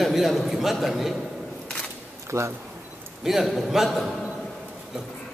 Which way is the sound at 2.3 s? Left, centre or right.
Right.